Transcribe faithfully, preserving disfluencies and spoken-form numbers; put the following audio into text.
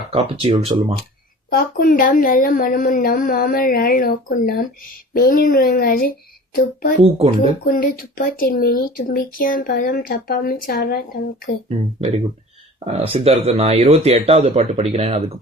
காப்புச்சீருள் சொல்லுமா? வாக்குண்டாம் நல்ல மனமுண்டாம் மாமலரால் நோக்குண்டாம் மேனி நுழைங்காது துப்ப பூக்கொண்டு. பூக்குண்டு துப்பா திருமேனி தும்பிக்கையான் பாதம் தப்பாமல் சார்வார் தமக்கு. ம், வெரி குட் சித்தார்த்த. நான் இருபத்தி எட்டாவது பாட்டு படிக்கிறேன், அதுக்கு.